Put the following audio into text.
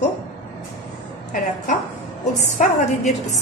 بحال هكا. والصفر غادي ندير.